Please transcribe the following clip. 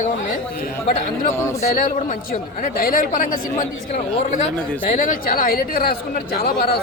ఉన్నాయి. బట్ అందులో కొన్ని డైలాగులు కూడా మంచిగా ఉన్నాయి. అంటే డైలాగుల పరంగా సినిమాని తీసుకెళ్ళాలి. ఓవరాల్ గా డైలాగులు చాలా హైలైట్ గా రాసుకున్నారు, చాలా బాగా.